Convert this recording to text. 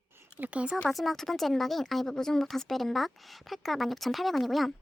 이렇게 해서 마지막 두 번째 램박인 아이브 무중목 5배 램박 팔가 16,800원이고요.